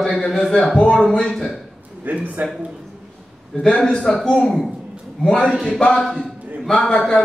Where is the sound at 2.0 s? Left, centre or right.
Right.